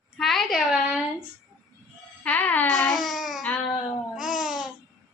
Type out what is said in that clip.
हाय Devansh, हाय.